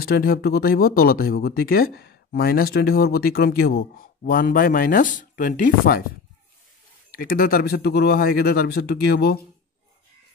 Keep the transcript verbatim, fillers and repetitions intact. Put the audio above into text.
Twenty ফাইভটো ক'ত আহিব? তলত আহিব। গতিকে মাইনাছ টুৱেণ্টি ফাইভৰ প্ৰতিক্ৰম কি হ'ব? One by minus twenty five. একেদৰে তাৰপিছতটো কৰোঁ আহা। একেদৰে তাৰপিছতটো কি হ'ব?